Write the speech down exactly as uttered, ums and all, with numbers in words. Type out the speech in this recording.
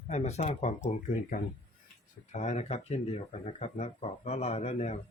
ให้มาสร้างความกลมกลืนกัน สุดท้ายนะครับ เช่นเดียวกันนะครับนะกรอบละลายและแนว